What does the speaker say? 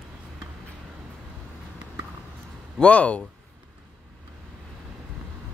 Whoa!